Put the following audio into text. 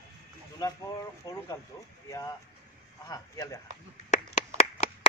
জোনাকৰ সৰু কালটো ইয়া আহা, ইয়ালৈ আহা।